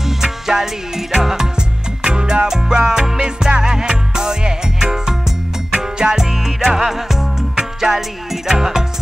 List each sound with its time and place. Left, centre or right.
0.2 s music: centre
2.0 s music: right